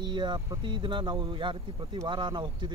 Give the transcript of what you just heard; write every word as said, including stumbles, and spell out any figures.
ಈ ಪ್ರತಿದಿನ ನಾವು ಯಾವ ರೀತಿ ಪ್ರತಿ ವಾರ ನಾವು ಹೋಗ್ತಿದ್ದೀವಿ.